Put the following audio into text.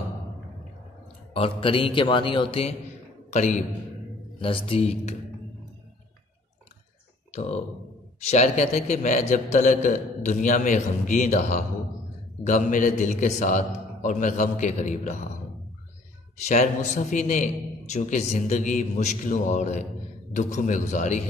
और करी के मानी होते हैं करीब, नज़दीक। तो शायर कहते हैं कि मैं जब तलक दुनिया में गमगीन रहा हूँ, गम मेरे दिल के साथ और मैं गम के करीब रहा हूँ। शायर मुसफ़ी ने चूँकि ज़िंदगी मुश्किलों और दुखों में गुजारी है।